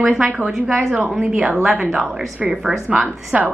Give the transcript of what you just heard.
With my code, you guys, it'll only be $11 for your first month. So